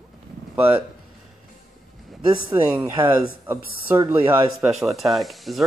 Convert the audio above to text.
But this thing has absurdly high special attack.